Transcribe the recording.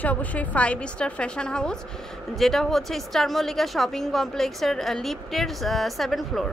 অবশ্যই 5 star fashion house, যেটা হচ্ছে ইস্টার্ন মল্লিকা শপিং কমপ্লেক্সের লিফটের 7 ফ্লোর।